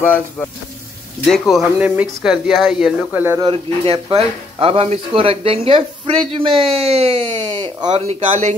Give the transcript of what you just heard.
बस बस। देखो हमने मिक्स कर दिया है येलो कलर और ग्रीन एप्पल। अब हम इसको रख देंगे फ्रिज में और निकालेंगे।